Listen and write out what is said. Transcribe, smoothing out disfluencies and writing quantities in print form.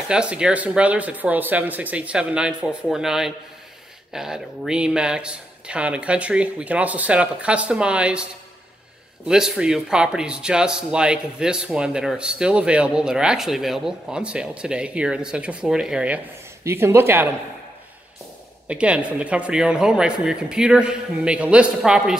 Us, the Garrison Brothers, at 407-687-9449 at RE/MAX Town and Country. We can also set up a customized list for you of properties just like this one that are still available, that are actually available on sale today here in the Central Florida area. You can look at them, again, from the comfort of your own home, right from your computer. You can make a list of properties.